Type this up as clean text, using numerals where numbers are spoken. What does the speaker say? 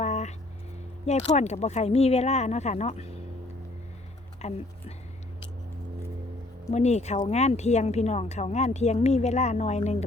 ว่ายายพรก็บ่ค่อยมีเวลาเนาะค่ะเนาะ อัน มื้อนี้เข้างานเที่ยงพี่น้องเข้างานเที่ยงมีเวลาหน่อยหนึ่ง